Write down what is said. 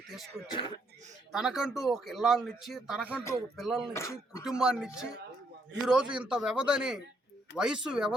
తీసుకొచ్చి తనకంటూ ఒక ఇల్లాలనిచ్చి, తనకంటూ ఒక పిల్లల్నిచ్చి, కుటుంబాన్ని ఇచ్చి ఈరోజు ఇంత వ్యవధని వయసు వ్యవధి.